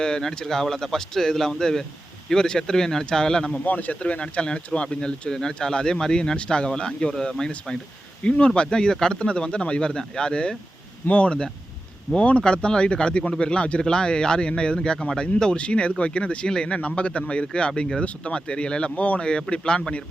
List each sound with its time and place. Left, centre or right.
0.0 s speech: centre
3.6 s speech: left; by 7.8 s centre
8.2 s speech: left